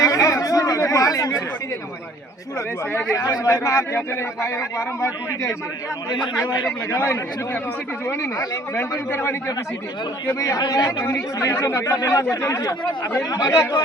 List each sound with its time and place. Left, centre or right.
0.0 s chatter: left
3.2 s a man's voice: left
6.7 s a man's voice: left
10.2 s speech: left
11.0 s speech: left